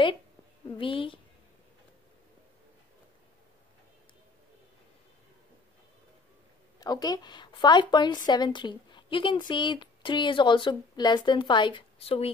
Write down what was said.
It, we okay, 5.73. You can see 3 is also less than 5, so we